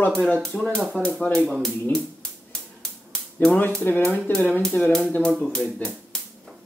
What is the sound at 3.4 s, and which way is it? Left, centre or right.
Speech, left.